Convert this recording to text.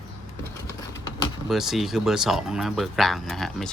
เบอร์ C คือเบอร์2นะเบอร์กลางนะฮะไม่ใช่